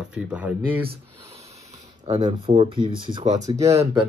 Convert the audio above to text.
Feet behind knees. And then 4 PVC squats again, bend.